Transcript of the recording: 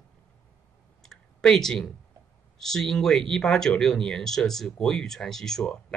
背景是因为1896年设置国语传习所。